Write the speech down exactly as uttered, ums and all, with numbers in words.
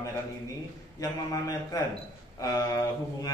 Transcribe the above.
Pameran ini yang memamerkan uh, hubungan.